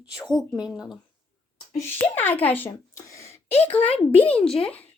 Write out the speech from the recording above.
Çok memnunum. Şimdi arkadaşlar, ilk olarak birinci.